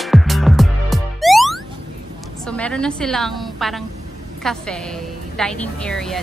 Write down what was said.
So, meron na silang parang cafe, dining area.